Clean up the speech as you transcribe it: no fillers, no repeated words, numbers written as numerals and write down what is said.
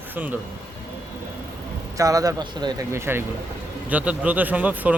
সুন্দর। 4500 টাকায় থাকবে এই শাড়িগুলো। যত দ্রুত সম্ভব।